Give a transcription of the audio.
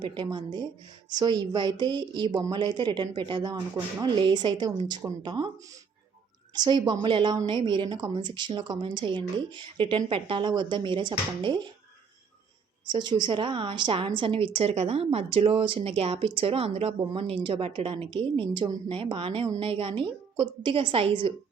పెట్టేమంది. So ఇవైతే ఈ బొమ్మలు అయితే రిటర్న్ పెట్టేద్దాం అనుకుంటున్నాం. లేస్ అయితే ఉంచుకుంటాం. సో ఈ బొమ్మలు ఎలా ఉన్నాయి మీరైనా కామెంట్ సెక్షన్లో కామెంట్ చేయండి. రిటర్న్ పెట్టాలా వద్దా మీరే చెప్పండి. సో చూసారా, ఆ స్టాండ్స్ అనేవి ఇచ్చారు కదా, మధ్యలో చిన్న గ్యాప్ ఇచ్చారు, అందులో ఆ బొమ్మను నించోబెట్టడానికి నించుంటున్నాయి. బాగానే ఉన్నాయి కానీ కొద్దిగా సైజు.